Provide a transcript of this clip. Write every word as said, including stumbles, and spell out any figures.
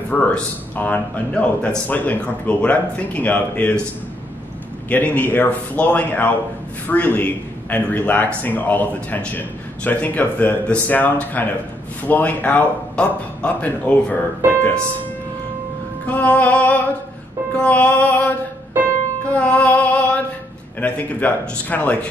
Verse on a note that's slightly uncomfortable, what I'm thinking of is getting the air flowing out freely and relaxing all of the tension. So I think of the, the sound kind of flowing out, up, up and over like this. God, God, God. And I think of that just kind of like